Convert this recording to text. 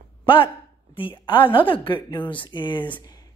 But the another good news is